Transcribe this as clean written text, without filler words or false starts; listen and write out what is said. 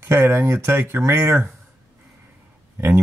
Okay, then you take your meter and you